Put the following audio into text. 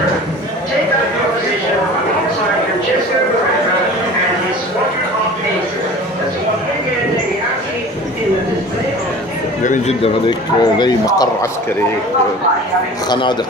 Take up your position alongside Francesco Barrera and his squadron of aces. The squadron. جميل جدا، هذيك زي مقر عسكري هيك، خنادق.